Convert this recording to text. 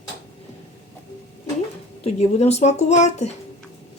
І тоді будемо смакувати.